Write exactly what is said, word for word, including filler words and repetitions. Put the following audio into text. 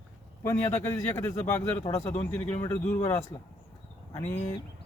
पण आता कधी एखाद्याचा बाग जर थोडासा दोन तीन किलोमीटर दूरवर असला आणि.